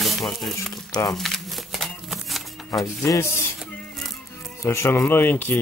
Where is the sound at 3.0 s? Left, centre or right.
Left.